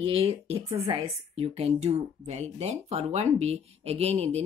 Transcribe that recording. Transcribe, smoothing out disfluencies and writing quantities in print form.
A exercise you can do well. Then for 1B, again in the